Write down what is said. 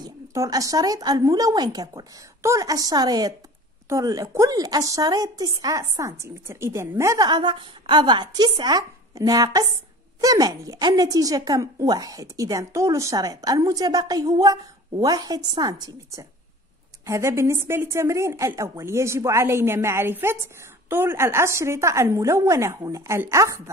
طول الشريط الملون ككل، طول كل الشريط 9 سنتيمتر. إذا ماذا أضع؟ أضع 9 ناقص 8، النتيجة كم؟ 1. إذا طول الشريط المتبقي هو 1 سنتيمتر. هذا بالنسبة للتمرين الأول. يجب علينا معرفة طول الأشرطة الملونة هنا، الأخضر.